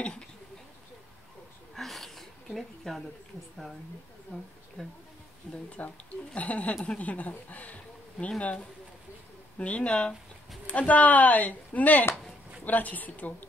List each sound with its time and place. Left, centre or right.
1.8 s a sound: centre
4.8 s speech: centre
6.3 s speech: left